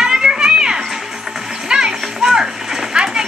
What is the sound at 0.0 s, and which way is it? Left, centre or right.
Music, centre.